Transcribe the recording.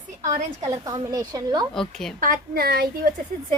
Orange colour combination లో. ఇది వచ్చేసి.